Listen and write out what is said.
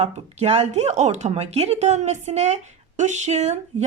Çarpıp geldiği ortama geri dönmesine ışığın